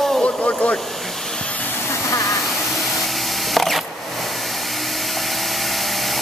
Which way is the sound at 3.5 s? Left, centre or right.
Centre.